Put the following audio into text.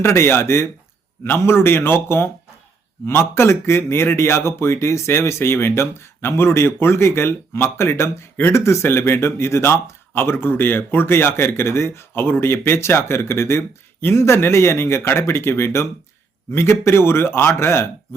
சென்றடையாது. நம்மளுடைய நோக்கம் மக்களுக்கு நேரடியாக போயிட்டு சேவை செய்ய வேண்டும். நம்மளுடைய கொள்கைகள் மக்களிடம் எடுத்து செல்ல வேண்டும். இதுதான் அவர்களுடைய கொள்கையாக இருக்கிறது, அவருடைய பேச்சாக இருக்கிறது. இந்த நிலையை நீங்க கடைபிடிக்க வேண்டும். மிகப்பெரிய ஒரு ஆர்டரை.